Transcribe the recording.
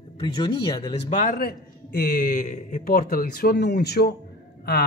prigionia delle sbarre e porta il suo annuncio a